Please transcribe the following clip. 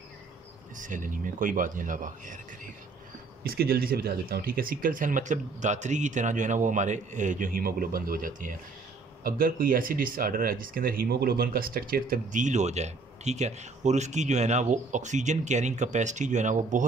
Cell anaemia, कोई बात नहीं, अल्लाह खैर करेगा। इसके जल्दी से बता देता हूँ, ठीक है। सिकल सेल मतलब दातरी की तरह जो है ना वो हमारे जो हीमोग्लोबिन हो जाते हैं। अगर कोई ऐसी डिसऑर्डर है जिसके अंदर हीमोग्लोबिन का स्ट्रक्चर तब्दील हो जाए, ठीक है, और उसकी जो है ना वो oxygen carrying capacity जो है ना वो बहुत।